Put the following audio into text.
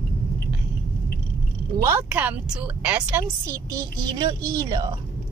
Welcome to SM City Iloilo.